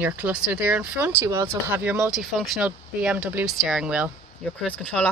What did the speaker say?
Your cluster there in front, you also have your multifunctional BMW steering wheel. Your cruise control.